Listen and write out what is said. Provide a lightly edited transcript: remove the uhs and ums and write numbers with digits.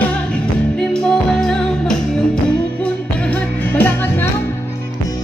Di mo alam ang iyong pupuntahan. Balakad na.